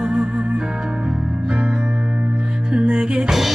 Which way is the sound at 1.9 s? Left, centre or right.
Right.